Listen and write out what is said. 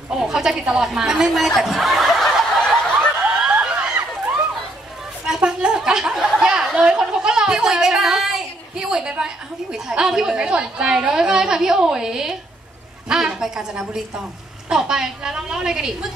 โอ้เข้าใจผิดตลอดมา ไม่แต่พี่ ไปเลิกกัน อย่าเลยคนเขาก็รอ พี่อุ๋ยบ๊ายบายพี่อุ๋ยบ๊ายบายอ้าวพี่อุ๋ยถ่าย พี่อุ๋ยไม่สนใจด้วยบ๊ายบายค่ะพี่อุ๋ย พี่อุ๋ยไปกาญจนบุรีต่อ ต่อไปแล้วเราเล่าอะไรกันอีก